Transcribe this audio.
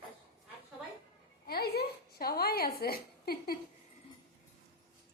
আর সবাই? ওই যে সবাই আছে।